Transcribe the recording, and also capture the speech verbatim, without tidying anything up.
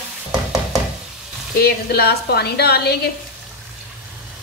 एक गिलास पानी डाल लेंगे।